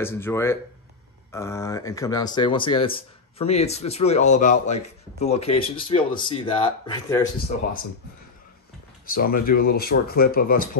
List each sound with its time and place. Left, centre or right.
0.0 s a man's voice: centre
9.0 s speech: left
9.3 s speech: left
9.6 s speech: left